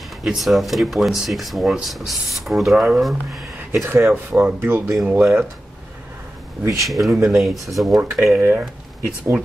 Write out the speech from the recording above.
It's a 3.6 volts screwdriver. It have a built-in LED which illuminates the work area. It's